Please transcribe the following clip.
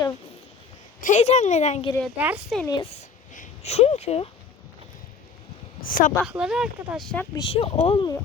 Teyzem neden giriyor derseniz, çünkü sabahları arkadaşlar bir şey olmuyor.